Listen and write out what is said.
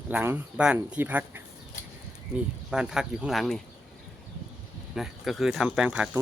หลังบ้านที่พัก นี่บ้านพักอยู่ข้างหลังนี่ นะก็คือทำแปลงผักตรง